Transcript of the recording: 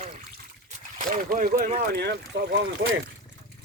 ค่อยค่อยค่อยมาเนี่ยพอมันค่อย